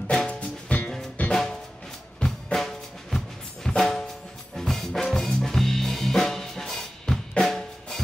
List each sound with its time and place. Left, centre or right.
0.3 s music: left
2.2 s drum: centre
3.6 s music: centre